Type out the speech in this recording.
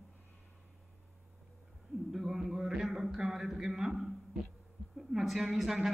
Dogongoreen bakka malee tuqimmaa maximumii isaan kana.